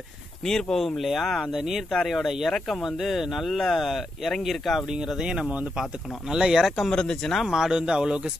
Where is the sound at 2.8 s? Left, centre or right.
Centre.